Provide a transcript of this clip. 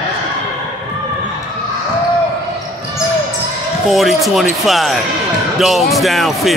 40-25. Dogs downfield.